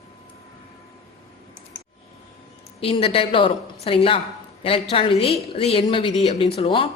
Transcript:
இந்த டைப்ல வரும். சரிங்களா? எலக்ட்ரான் விதி, அது எண்ம விதி அப்படின்னு சொல்லுவோம்.